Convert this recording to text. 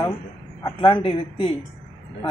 అట్లాంటి వ్యక్తి.